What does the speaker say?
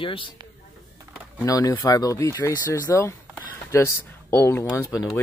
Yours? No new Firebell Beach Racers though. Just old ones, but no.